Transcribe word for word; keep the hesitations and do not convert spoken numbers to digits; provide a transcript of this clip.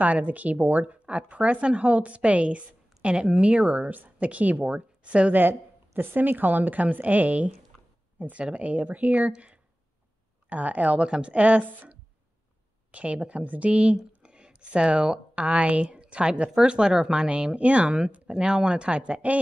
Side of the keyboard, I press and hold space and it mirrors the keyboard so that the semicolon becomes A instead of A over here, uh, L becomes S, K becomes D. So I type the first letter of my name, M, but now I want to type the A.